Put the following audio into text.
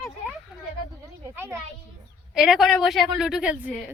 এটা করে বসে এখন লুডো খেলছে।